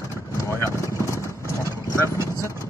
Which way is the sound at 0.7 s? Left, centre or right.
Right.